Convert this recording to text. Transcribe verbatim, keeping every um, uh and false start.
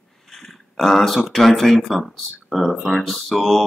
Uh, so transferring funds, uh, funds. So.